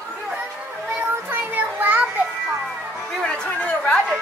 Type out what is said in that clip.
Little tiny little rabbit pond. We were in a tiny little rabbit.